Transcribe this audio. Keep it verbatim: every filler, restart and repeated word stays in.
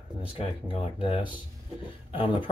And this guy can go like this. Um, the